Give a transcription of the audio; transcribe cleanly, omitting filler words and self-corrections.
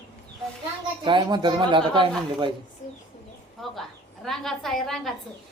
काय म्हणतात म्हणलं, आता काय म्हणलं पाहिजे? हो का, रांगाचं आहे, रांगाचं.